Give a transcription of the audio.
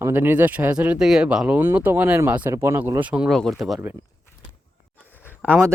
আমাদের নিজস্ব হ্যাচারি থেকে ভালো উন্নত মানের মাছের পোনাগুলো সংগ্রহ করতে পারবেন। আমাদের।